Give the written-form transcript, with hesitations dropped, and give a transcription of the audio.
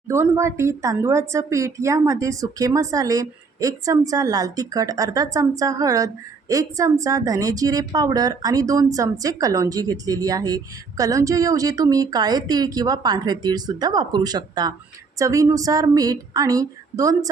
2 वाटी तांदूळाचं पीठ, यामध्ये सुके मसाले, 1 चमचा लाल तिखट, अर्धा चमचा हळद, 1 चमचा धनेजिरे पावडर आणि 2 चमचे कलौंजी घेतलेली आहे. कलौंजीऐवजी तुम्ही काळे तीळ किंवा पांढरे तीळसुद्धा वापरू शकता. चवीनुसार मीठ आणि 2.